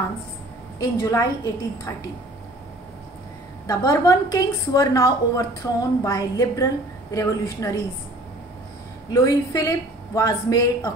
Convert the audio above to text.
In July 1830. The Bourbon kings were now overthrown by liberal revolutionaries. Louis Philippe was made a